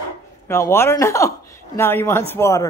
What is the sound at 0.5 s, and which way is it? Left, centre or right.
Speech, centre.